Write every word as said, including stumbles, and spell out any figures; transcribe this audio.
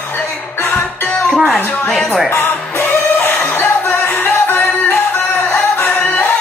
Come on, wait for it.